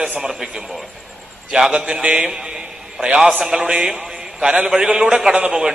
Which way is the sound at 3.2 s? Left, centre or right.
Centre.